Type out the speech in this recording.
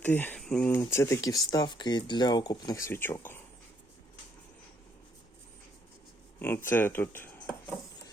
Це такі вставки для окопних свічок. Ну, це тут.